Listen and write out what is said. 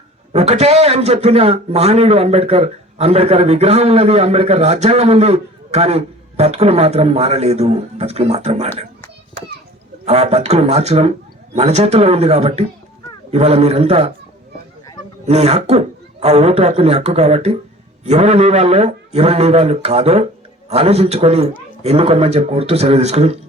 ఒకటే అని చెప్పిన మహనీయుడు అంబేద్కర్. అంబేద్కర్ విగ్రహం ఉన్నది, అంబేద్కర్ రాజ్యాంగం ఉంది, కానీ బతుకులు మాత్రం మారలేదు, బతుకులు మాత్రం మారలేదు. ఆ బతుకులు మార్చడం మన చేతుల్లో ఉంది కాబట్టి ఇవాళ మీరంతా నీ హక్కు, ఆ ఓటు హక్కు నీ హక్కు కాబట్టి ఎవరు నీ వాళ్ళు ఎవరు నీ వాళ్ళు కాదో ఆలోచించుకొని ఎన్నుకోమని చెప్పి కోరుతూ సెలవు తీసుకుని.